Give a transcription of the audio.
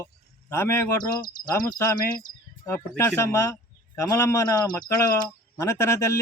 ರಾಮೇಗೌಡರು, ರಾಮಸ್ವಾಮಿ, ಪುಟ್ಟಸಮ್ಮ, ಕಮಲಮ್ಮನ ಮಕ್ಕಳ ಮನೆತನದಲ್ಲಿ.